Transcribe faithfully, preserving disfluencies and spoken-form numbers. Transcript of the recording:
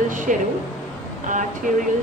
Shadow, arterial.